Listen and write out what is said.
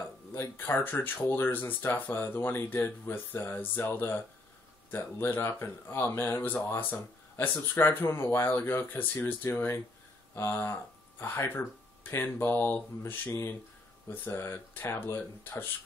Like cartridge holders and stuff. The one he did with Zelda that lit up, and oh man, it was awesome. I subscribed to him a while ago because he was doing a hyper pinball machine with a tablet and touch.